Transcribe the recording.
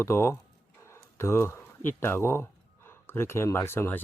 더 있다고 그렇게 말씀하셨.